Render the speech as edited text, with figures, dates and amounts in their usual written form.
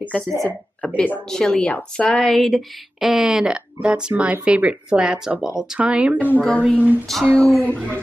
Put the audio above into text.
because it's a bit chilly outside, and that's my favorite flats of all time. I'm going to